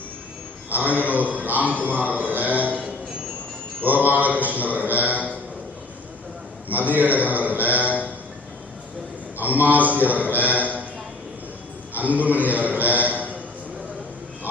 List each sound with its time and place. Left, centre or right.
0.7 s mantra: right
6.7 s mantra: right
7.3 s music: right
9.4 s mantra: right
11.9 s a man's voice: right